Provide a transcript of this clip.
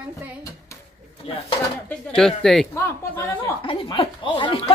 Thursday.